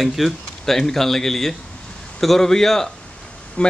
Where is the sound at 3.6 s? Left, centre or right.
Left.